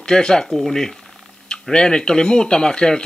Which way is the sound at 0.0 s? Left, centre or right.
Centre.